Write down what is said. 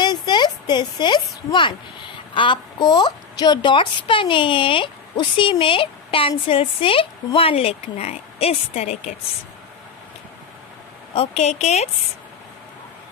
Is this? This is 1. आपको जो dots बने हैं उसी में पेंसिल से 1 लिखना है इस तरह kids. Okay kids.